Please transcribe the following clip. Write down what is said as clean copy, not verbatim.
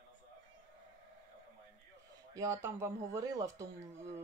Я там вам говорила в тому.